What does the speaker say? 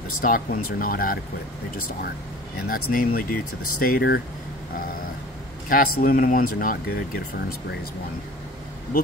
The stock ones are not adequate. They just aren't. And that's namely due to the stator. Cast aluminum ones are not good. Get a furnace brazed one. We'll